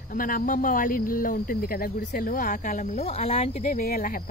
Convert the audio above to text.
మన అమ్మమ్మ వాళ్ళ ఇంట్లో ఉంటుంది కదా గుడిసెలు, ఆ కాలంలో అలాంటిదే వేయాల.